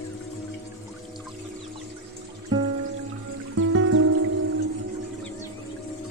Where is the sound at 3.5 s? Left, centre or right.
Right.